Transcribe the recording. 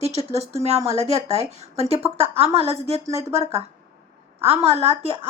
त्याच्यातलंच तुम्ही आम्हाला देताय, पण ते फक्त आम्हालाच देत नाहीत बरं का, आम्हाला ते.